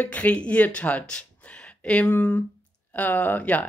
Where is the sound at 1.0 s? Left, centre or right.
Centre.